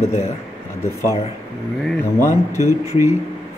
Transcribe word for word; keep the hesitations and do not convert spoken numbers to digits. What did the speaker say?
There at the far. And one, two, three,